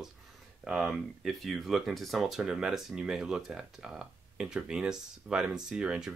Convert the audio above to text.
If you've looked into some alternative medicine, you may have looked at intravenous vitamin C or intravenous.